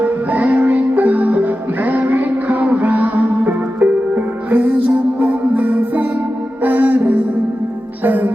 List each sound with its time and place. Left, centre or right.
0.0 s music: right